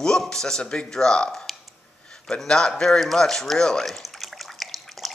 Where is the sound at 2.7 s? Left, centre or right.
Centre.